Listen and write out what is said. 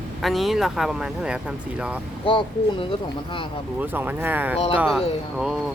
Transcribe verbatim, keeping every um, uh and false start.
อันนี้ราคาประมาณเท่าไหร่ครับทำสี่ล้อ ก็คู่นึงก็สองพันห้าครับ โอ้สองพันห้า รอรับได้เลยครับ โอ้